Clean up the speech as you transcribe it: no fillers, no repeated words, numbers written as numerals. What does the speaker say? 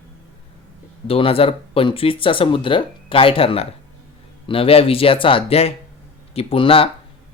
2025चा समुद्र काय ठरणार? नव्या विजयाचा अध्याय की पुन्हा?